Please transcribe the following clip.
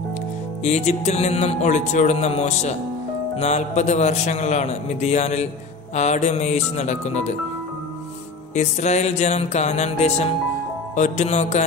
ഈജിപ്തിൽ നിന്നും ഒളിച്ചോടുന്ന മോശ 40 വർഷങ്ങളാണ് മിദിയാനിൽ ആട് മേയിച്ച് നടക്കുന്നത്. ഇസ്രായേൽ ജനം കാനാൻ ദേശം ഒറ്റുനോക്കാൻ.